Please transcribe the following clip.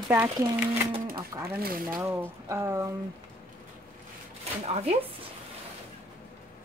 Back in, oh God, I don't even know, in August?